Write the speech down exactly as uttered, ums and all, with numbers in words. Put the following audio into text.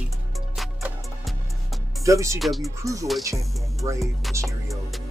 W C W Cruiserweight Champion Rey Mysterio.